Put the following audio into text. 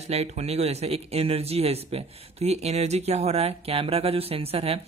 Light होने की वजह से एक एनर्जी है इस पे, तो ये एनर्जी क्या हो रहा है, कैमरा का जो सेंसर है।